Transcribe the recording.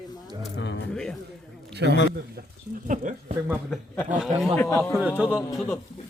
그거야. 100만. 100만. 아, 그래요. 저도.